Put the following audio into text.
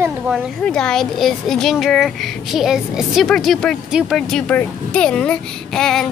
Second one who died is Ginger. She is super duper duper duper thin, and